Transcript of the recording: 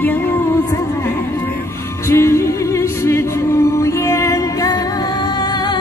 犹在，只是朱颜改。